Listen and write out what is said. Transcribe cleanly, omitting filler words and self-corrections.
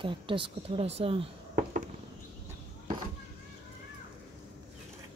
Cactus को थोड़ा सा।